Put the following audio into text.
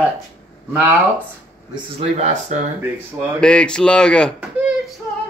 Miles, this is Levi's son. Big slug. Big slugger. Big slugger.